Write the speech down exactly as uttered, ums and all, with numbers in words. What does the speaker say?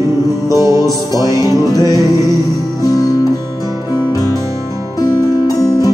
Those final days.